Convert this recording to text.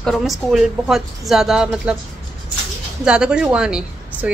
करो मैं स्कूल बहुत ज़्यादा, मतलब ज़्यादा कुछ हुआ नहीं। सो।